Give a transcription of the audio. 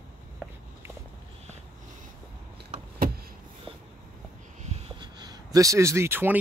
This is the